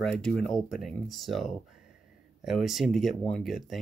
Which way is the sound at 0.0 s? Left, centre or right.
Centre.